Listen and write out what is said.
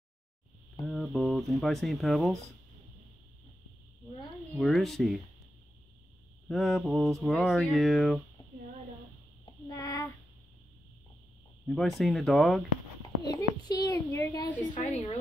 Pebbles. Anybody seen Pebbles? Where are you? Where is she? Pebbles, where are you? No, I don't. Nah. Anybody seen the dog? Isn't she in your guys' She's hiding really.